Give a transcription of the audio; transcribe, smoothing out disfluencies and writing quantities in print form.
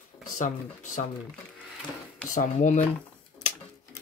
Some woman.